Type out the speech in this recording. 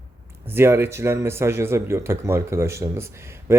Ziyaretçiler mesaj yazabiliyor, takım arkadaşlarınız. Veya